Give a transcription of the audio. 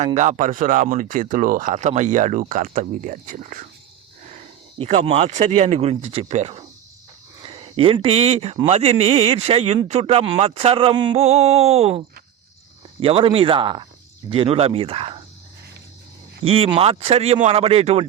పరశురాముని చేతిలో హతమయ్యాడు కార్తవీర్యార్జునుడు. ఇక మాత్సర్యాన్ని గురించి చెప్పారు. ఏంటి? మది నీర్షయుంచుట మత్సరంబు. ఎవరి మీద? జనుల మీద. ఈ మాత్సర్యము అనబడేటువంటి